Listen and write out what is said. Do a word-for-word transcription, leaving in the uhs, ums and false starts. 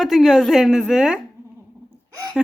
Kapatın gözlerinizi.